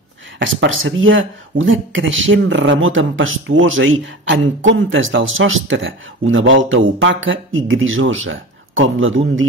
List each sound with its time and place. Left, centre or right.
0.4 s speech: right